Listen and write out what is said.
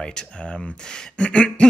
Right.